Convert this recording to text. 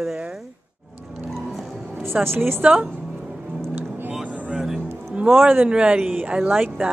There. ¿Estás listo? More than ready. More than ready. I like that.